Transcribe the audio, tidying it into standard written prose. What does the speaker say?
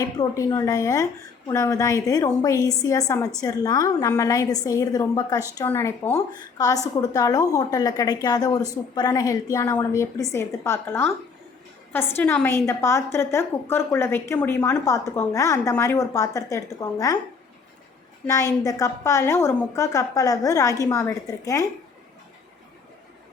ப்ரோட்டீனுடைய உணவு தான் இது. ரொம்ப ஈஸியாக சமைச்சிடலாம். நம்மலாம் இது செய்கிறது ரொம்ப கஷ்டம்னு நினைப்போம். காசு கொடுத்தாலும் ஹோட்டலில் கிடைக்காத ஒரு சூப்பரான ஹெல்த்தியான உணவு எப்படி செய்கிறது பார்க்கலாம். ஃபஸ்ட்டு நாம் இந்த பாத்திரத்தை குக்கருக்குள்ளே வைக்க முடியுமான்னு பார்த்துக்கோங்க. அந்த மாதிரி ஒரு பாத்திரத்தை எடுத்துக்கோங்க. நான் இந்த கப்பால் ஒரு 3/4 கப் அளவு ராகி மாவு எடுத்திருக்கேன்.